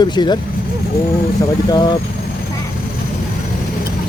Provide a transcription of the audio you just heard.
Bir şeyler. Oo, สวัสดีครับ.